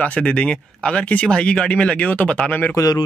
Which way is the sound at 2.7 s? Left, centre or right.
Left.